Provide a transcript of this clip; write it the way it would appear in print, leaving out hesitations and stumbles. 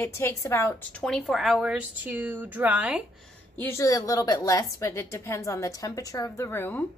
It takes about 24 hours to dry, usually a little bit less, but it depends on the temperature of the room.